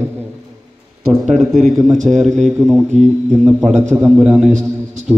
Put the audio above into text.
തൊട്ടടുത്തിരിക്കുന്ന ചെയറിലേക്ക് നോക്കി ഇന്ന് പടച്ച തമ്പുരാനെ സ്തുതി.